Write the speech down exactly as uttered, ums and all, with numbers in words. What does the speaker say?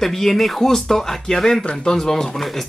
Viene justo aquí adentro. Entonces vamos a poner